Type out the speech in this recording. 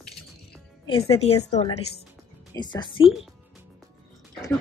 Es de 10 dólares. Es así. Creo